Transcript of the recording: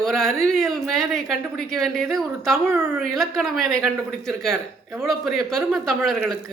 ஒரு அறிவியல் மேதை கண்டுபிடிக்க வேண்டியது ஒரு தமிழ் இலக்கண மேதை கண்டுபிடித்திருக்கார். எவ்வளோ பெரிய பெருமை தமிழர்களுக்கு.